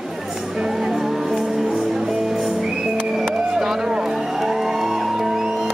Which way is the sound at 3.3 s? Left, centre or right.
Centre.